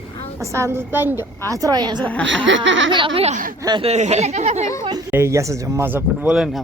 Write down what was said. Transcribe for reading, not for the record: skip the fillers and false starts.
શાંત આથરો. એ ગયા છે જમવા, ઝપટ બોલે ને.